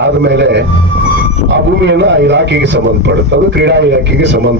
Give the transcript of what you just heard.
ಆದಮೇಲೆ ಆ ಭೂಮಿಯನ್ನ ಇಲಾಖೆಗೆ ಸಂಬಂಧಪಡುತ್ತೆ, ಅದು ಕ್ರೀಡಾ ಇಲಾಖೆಗೆ ಸಂಬಂಧ.